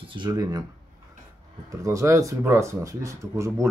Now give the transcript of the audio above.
Утяжелением. Продолжаются вибрации у нас, видите, только уже более.